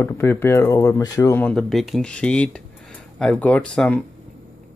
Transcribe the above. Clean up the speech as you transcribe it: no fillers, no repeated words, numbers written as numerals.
To prepare our mushroom on the baking sheet. I've got some